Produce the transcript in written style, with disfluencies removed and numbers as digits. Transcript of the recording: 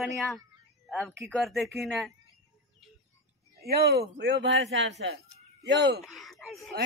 कनिया आब की करतै की नहि। यौ यौ भाई साहब सर यौ।